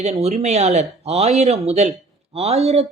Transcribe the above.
இதன் உரிமையாளர் 1000 முதல் 1000.